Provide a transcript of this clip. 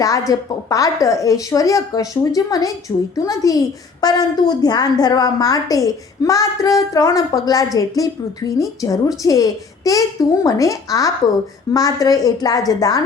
રાજપાટ, ઐશ્વર્ય કશું જ મને જોઈતું નથી, પરંતુ ધ્યાન ધરવા માટે માત્ર 3 પગલાં જેટલી પૃથ્વીની જરૂર છે, તે તું મને આપ. માત્ર એટલા જ દાન.